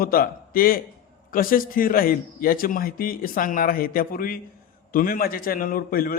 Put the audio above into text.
होता ते कसे स्थिर राहील याची माहिती सांगणार आहे. त्यापूर्वी तुम्ही माझ्या चॅनलवर पहिली वेळ